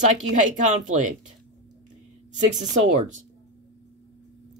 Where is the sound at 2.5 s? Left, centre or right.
Right.